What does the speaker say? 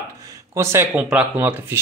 Consegue comprar com nota fiscal.